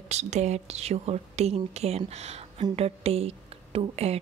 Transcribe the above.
That your teen can undertake to aid.